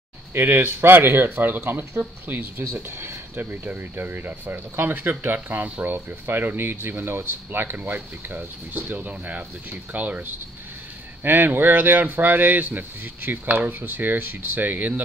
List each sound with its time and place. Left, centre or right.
0.3 s speech: right